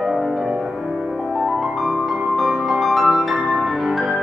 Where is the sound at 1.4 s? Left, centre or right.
Centre.